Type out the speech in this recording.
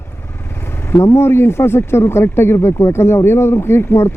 ನಮ್ಮವ್ರಿಗೆ infrastructure ಕರೆಕ್ಟಾಗಿರಬೇಕು. ಯಾಕಂದರೆ ಅವ್ರು ಏನಾದರೂ ಕ್ರಿಯೇಟ್.